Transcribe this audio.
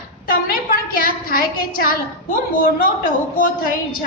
તમને પણ ક્યાંક થાય કે ચાલ હું મોરનો ટહુકો થઈ.